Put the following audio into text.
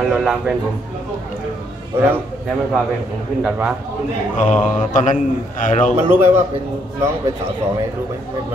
มันลวนลามแฟนผม แล้วมันพาแฟนผมขึ้นดาดฟ้า อ๋อตอนนั้นเรา มันรู้ไหมว่าเป็นน้องเป็นสาวสองไหมรู้ไหม?